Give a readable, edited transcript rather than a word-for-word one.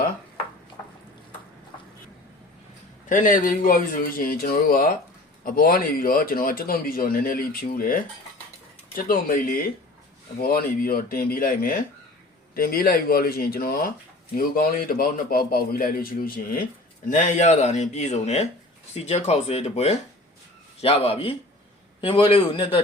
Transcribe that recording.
ထဲနေပြီးသွားပြီဆိုလို့ရှိရင်ကျွန်တော်တို့ကအပေါ်ကနေပြီးတော့ကျွန်တော်ကကြက်သွန်ဖြူကြော်နည်းနည်းလေးဖြူးတယ်ကြက်သွန်မြိတ်လေးအပေါ်ကနေပြီးတော့တင်ပေးလိုက်မယ်တင်ပေးလိုက်ပြီးတော့လို့ရှိရင်ကျွန်တော်ငရုတ်ကောင်းလေးတစ်ပေါက်နှစ်ပေါက်ပေါက်ပေးလိုက်လို့ရှိလို့ရှိရင်အနံ့အရသာနဲ့ပြည့်စုံတဲ့ဆီချက်ခေါက်ဆွဲတပွဲရပါပြီ။ဟင်းပွဲလေးကိုနှစ်သက်။